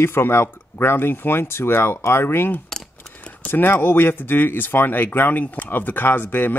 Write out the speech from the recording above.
From our grounding point to our iRing. So now all we have to do is find a grounding point of the car's bare metal.